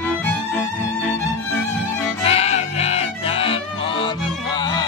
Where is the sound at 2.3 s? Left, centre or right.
Centre.